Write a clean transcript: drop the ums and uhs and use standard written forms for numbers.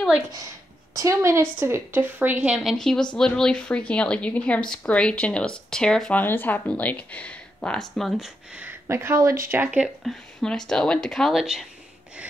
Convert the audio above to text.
Like 2 minutes to free him, and he was literally freaking out. Like, you can hear him screech, and it was terrifying. This happened like last month. My college jacket, when I still went to college.